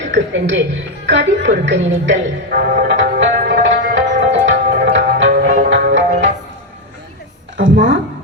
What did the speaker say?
சென்று கதிர் பொறுக்க நினைத்தல். அம்மா.